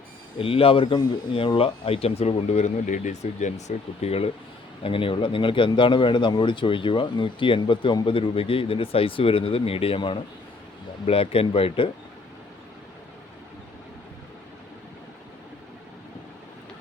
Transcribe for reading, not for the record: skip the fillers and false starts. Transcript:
എല്ലാവർക്കും ഇങ്ങനെയുള്ള ഐറ്റംസുകൾ കൊണ്ടുവരുന്നു. ലേഡീസ്, ജെൻസ്, കുട്ടികൾ, അങ്ങനെയുള്ള നിങ്ങൾക്ക് എന്താണ് വേണ്ടത് നമ്മളോട് ചോദിക്കുക. 189 രൂപയ്ക്ക് ഇതിന്റെ സൈസ് വരുന്നത് മീഡിയമാണ്. Black and white.